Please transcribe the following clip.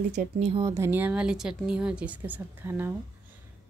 चटनी हो, धनिया वाली चटनी हो, जिसके साथ खाना हो।